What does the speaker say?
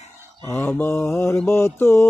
আমার মতো।